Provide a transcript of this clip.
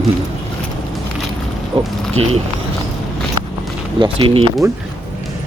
Okey. Belah sini pun.